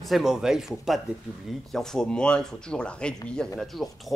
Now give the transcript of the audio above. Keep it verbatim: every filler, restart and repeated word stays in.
C'est mauvais, il ne faut pas de dette publique, il en faut moins, il faut toujours la réduire, il y en a toujours trop.